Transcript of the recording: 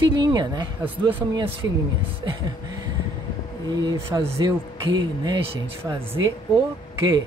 Filhinha, né? As duas são minhas filhinhas. E fazer o quê, né, gente? Fazer o quê?